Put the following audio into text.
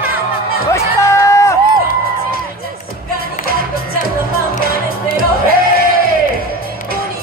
멋있다!